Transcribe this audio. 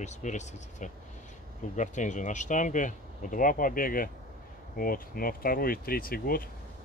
То есть вырастить эту гортензию на штамбе в два побега. Вот. На второй и третий год.